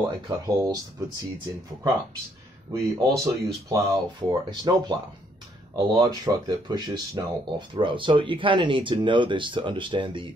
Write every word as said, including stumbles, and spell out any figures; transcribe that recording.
And cut holes to put seeds in for crops. We also use plow for a snow plow, a large truck that pushes snow off the road. So you kind of need to know this to understand the